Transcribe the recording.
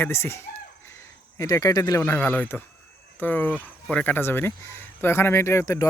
দিছি, এটা কেটে দিলে মনে হয় ভালো হতো, তো পরে কাটা যাবে না। তো এখন আমি এটাতে।